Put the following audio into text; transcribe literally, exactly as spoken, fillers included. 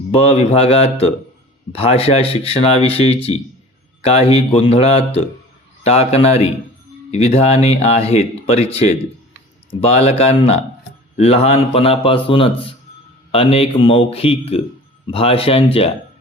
ब विभागात भाषा शिक्षणाविषयीची काही गोंधळात टाकणारी विधाने आहेत. परिच्छेद. बालकांना लहानपणापासूनच अनेक मौखिक भाषांच्या.